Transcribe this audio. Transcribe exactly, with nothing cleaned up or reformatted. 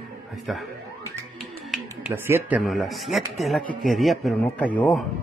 Ahí está. La siete, amigos, la siete es la que quería, pero no cayó.